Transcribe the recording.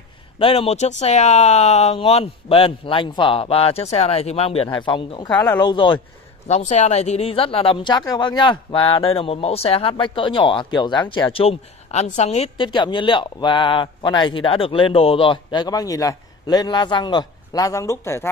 Đây là một chiếc xe ngon, bền, lành phở và chiếc xe này thì mang biển Hải Phòng cũng khá là lâu rồi. Dòng xe này thì đi rất là đầm chắc các bác nhá. Và đây là một mẫu xe hatchback cỡ nhỏ, kiểu dáng trẻ trung, ăn xăng ít, tiết kiệm nhiên liệu. Và con này thì đã được lên đồ rồi. Đây các bác nhìn này, lên la răng rồi, la răng đúc thể thao.